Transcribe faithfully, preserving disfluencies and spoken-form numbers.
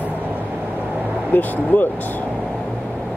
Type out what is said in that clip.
This looks.